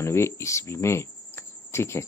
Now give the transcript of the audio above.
ईस्वी में। ठीक है।